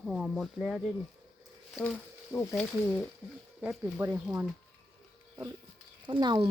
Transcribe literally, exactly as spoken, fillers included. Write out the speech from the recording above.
ห่อหมดแล้วด้วยนี่ เออลูกไหนที่ ยายปีกบริหอน เขาเน่า